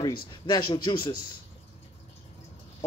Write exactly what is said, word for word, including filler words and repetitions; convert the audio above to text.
Natural juices.